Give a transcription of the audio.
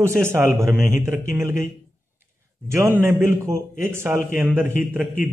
उसे साल भर में ही तरक्की मिल गई। जॉन ने बिल को एक साल के अंदर ही तरक्की।